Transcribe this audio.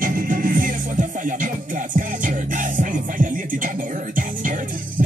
Yes, what a fire, blood clot, scorch earth. When you violate it, I go hurt. Hurt.